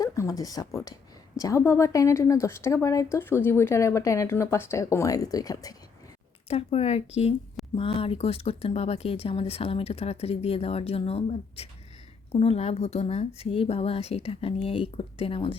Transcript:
আমাদের সাপোর্টে। যাও বাবা টাইনা টুনা 10 টাকা বাড়াইতো, সজীব ওইটারে আবার টাইনা টুনা 5 টাকা কমায় দিত এখান থেকে। তারপর আর কি মা রিকোয়েস্ট করতেন বাবাকে যে আমাদের সালামিটা তাড়াতাড়ি দিয়ে দেওয়ার জন্য, বাট কোনো লাভ হতো না। সেই বাবা সেই টাকা নিয়ে এই করতেন আমাদের।